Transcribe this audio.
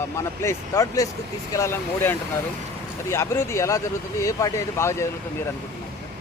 మన place third ప్లేస్కు తీసుకెళ్లాలని మోడీ అంటున్నారు. మరి అభివృద్ధి ఎలా జరుగుతుంది? ఏ పార్టీ అయితే బాగా జరుగుతుంది మీరు అనుకుంటున్నారు సార్?